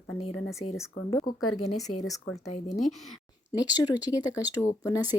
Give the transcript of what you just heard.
ನೀರನ್ನು ಸೇರಿಸ್ಕೊಂಡು ಕುಕ್ಕರ್ಗೆ ಸೇರಿಸ್ಕೊಳ್ತಾ ಇದ್ದೀನಿ. ನೆಕ್ಸ್ಟ್ ರುಚಿಗೆ ತಕ್ಕಷ್ಟು ಉಪ್ಪನ್ನು.